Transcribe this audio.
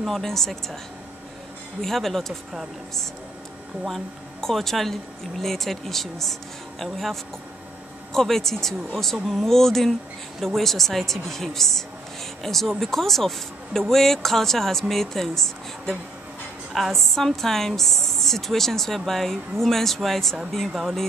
Northern sector, we have a lot of problems. One, culturally related issues, and we have poverty to also molding the way society behaves. And so because of the way culture has made things, there are sometimes situations whereby women's rights are being violated.